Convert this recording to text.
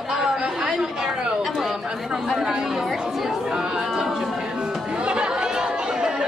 I'm Arrow. I'm from New York. I love Japan.